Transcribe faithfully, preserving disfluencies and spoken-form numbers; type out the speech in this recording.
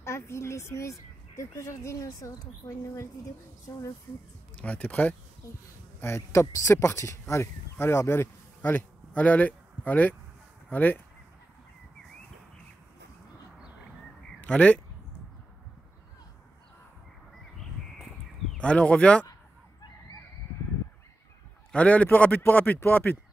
À Villeneuve. Donc aujourd'hui, nous se retrouvons pour une nouvelle vidéo sur le foot. Ouais, t'es prêt? Oui. Allez, top, c'est parti. Allez, allez, Arby, allez, allez, allez, allez, allez, allez. Allez. Allez, on revient. Allez, allez, plus rapide, plus rapide, plus rapide.